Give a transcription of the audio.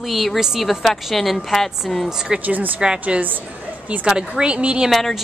Receive affection and pets and scritches and scratches. He's got a great medium energy.